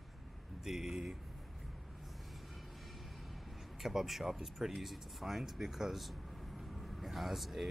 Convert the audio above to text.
The kebab shop is pretty easy to find because it has a